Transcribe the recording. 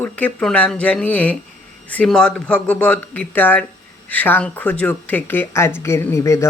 ঠাকুরকে প্রণাম জানিয়ে শ্রীমদ্ভগবদ্ গীতার সাংখ্যযোগ থেকে আজকের নিবেদন।